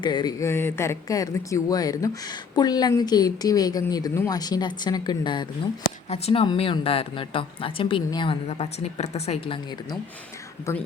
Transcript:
കയറി. തിരക്കായിരുന്നു, ക്യൂ ആയിരുന്നു. പുള്ളിലങ്ങ് കയറ്റി വേഗം അങ്ങ് ഇരുന്നു. അഷീന്റെ അച്ഛനൊക്കെ ഉണ്ടായിരുന്നു, അച്ഛനും അമ്മയും ഉണ്ടായിരുന്നു കേട്ടോ. അച്ഛൻ പിന്നെയാണ് വന്നത്. അപ്പം അച്ഛൻ ഇപ്പുറത്തെ സൈഡിലങ്ങ് ഇരുന്നു. അപ്പം.